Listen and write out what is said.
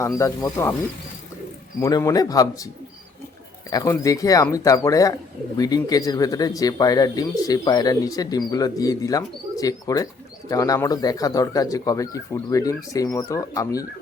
আন্দাজ মতো আমি মনে মনে ভাবছি। এখন দেখে আমি তারপরে ব্রিডিং কেজের ভেতরে যে পায়রার ডিম সেই পায়রার নিচে ডিমগুলো দিয়ে দিলাম চেক করে, কেননা আমারও দেখা দরকার যে কবে কি ফুটবে ডিম, সেই মতো আমি।